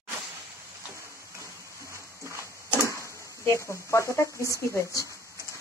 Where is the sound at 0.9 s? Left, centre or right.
Right.